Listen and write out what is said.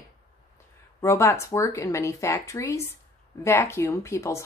Robots work in many factories, vacuum people's